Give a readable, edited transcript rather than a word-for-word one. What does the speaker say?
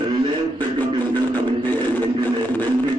Reliance Petrochemical Community and International.